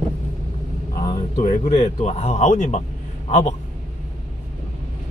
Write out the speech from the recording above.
아, 또 왜 그래? 또, 아우님 막, 막.